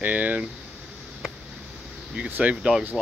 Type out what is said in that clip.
And you can save a dog's life.